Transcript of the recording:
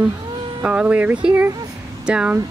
All the way over here, down.